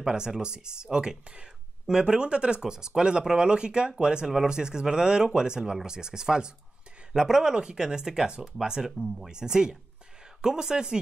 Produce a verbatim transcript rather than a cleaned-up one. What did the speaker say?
Para hacer los sis. Ok. Me pregunta tres cosas. ¿Cuál es la prueba lógica? ¿Cuál es el valor si es que es verdadero? ¿Cuál es el valor si es que es falso? La prueba lógica en este caso va a ser muy sencilla. ¿Cómo sé si